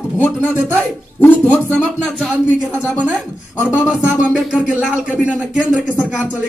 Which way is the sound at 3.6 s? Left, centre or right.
Centre.